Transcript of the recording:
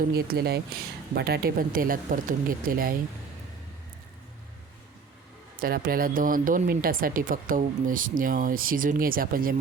घेतलेलं आहे. बटाटे पण तेलात परतून घेतलेले आहे. तर आपल्याला 2 मिनटासाठी फक्त शिजून घ्यायचं. आपण जे.